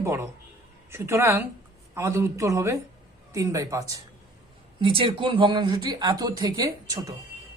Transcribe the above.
বড়। সুতরাং আমাদের উত্তর হবে 3/5। নিচের কোন ভগ্নাংশটি এত থেকে ছোট?